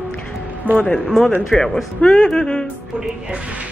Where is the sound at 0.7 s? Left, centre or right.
Centre.